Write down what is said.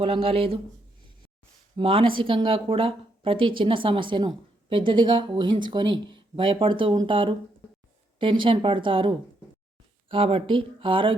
అనుకూలంగా లేదు. మానసికంగా కూడా ప్రతి చిన్న సమస్యను పెద్దదిగా ఊహించుకొని భయపడుతూ ఉంటారు, టెన్షన్ పడతారు. కాబట్టి ఆరోగ్య.